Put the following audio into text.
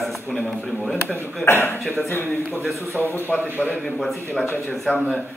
Să spunem în primul rând, pentru că cetățenii din Vicov de Sus au avut poate păreri împărțite la ceea ce înseamnă.